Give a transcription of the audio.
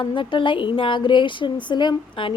വന്നിട്ടുള്ള ഇനാഗ്രേഷൻസിലും.